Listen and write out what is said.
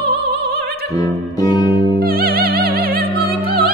(no speech)